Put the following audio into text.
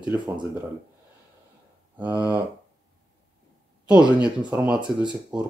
Телефон забирали. Тоже нет информации до сих пор.